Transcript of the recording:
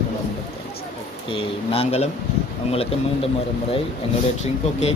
ரொம்ப thanks. Okay, நாங்களும் உங்களுக்கு மீண்டும் ஒரு முறை எங்களுடைய ட்ரிங்கோ கேக்.